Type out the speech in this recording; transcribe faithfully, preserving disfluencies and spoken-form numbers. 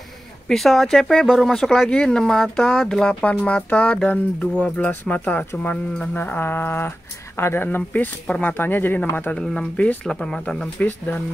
Pisau A C P baru masuk lagi, enam mata, delapan mata, dan dua belas mata. Cuman uh, ada enam piece per matanya, jadi enam mata enam piece, delapan mata enam piece, dan